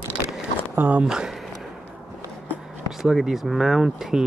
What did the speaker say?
Just look at these mountains.